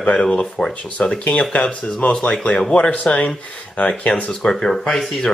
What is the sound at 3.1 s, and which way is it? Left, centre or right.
Speech, centre.